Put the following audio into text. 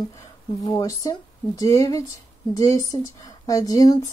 8, 9, 10, 11.